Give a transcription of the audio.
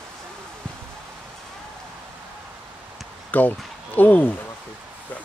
Goal. Ooh.